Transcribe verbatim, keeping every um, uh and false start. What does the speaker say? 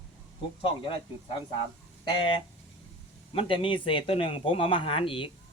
ทุกช่องจะได้จุดสามสามแต่ มันจะมีเศษตัวหนึ่งผมเอามาหารอีก